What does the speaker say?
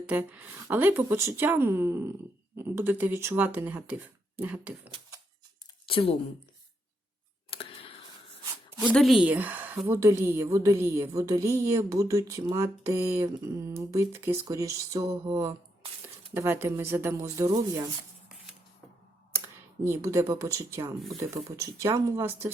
Але по почуттям будете відчувати негатив. Негатив. В цілому. Водолії, водолії, водолії, водолії будуть мати убитки, скоріш всього. Давайте ми задамо здоров'я. Ні, буде по почуттям. Буде по почуттям у вас це.